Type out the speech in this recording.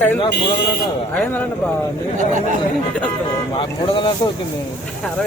300 300 అంటే వచ్చింది.